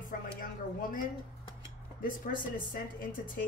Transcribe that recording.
From a younger woman. This person is sent in to take.